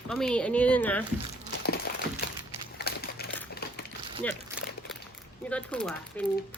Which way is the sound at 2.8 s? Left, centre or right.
Left.